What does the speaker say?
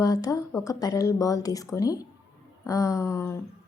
తర్వాత ఒక pearl ball తీసుకొని.